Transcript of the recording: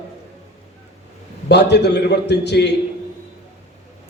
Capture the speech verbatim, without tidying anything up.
బాధ్యతలు నిర్వర్తించి.